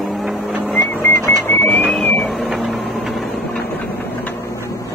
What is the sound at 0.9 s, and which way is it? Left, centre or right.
Music, left.